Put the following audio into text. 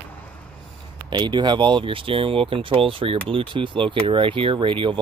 Now you do have all of your steering wheel controls for your Bluetooth located right here, radio